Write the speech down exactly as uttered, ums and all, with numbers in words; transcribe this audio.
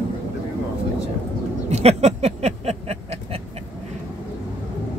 Whatever you want.